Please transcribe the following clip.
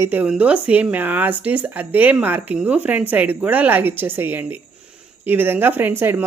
అయితే ఉందో same as it is అదే మార్కింగ్ ఫ్రంట్ సైడ్కి కూడా లాగిచ్చేసేయండి. ఈ విధంగా ఫ్రంట్ సైడ్.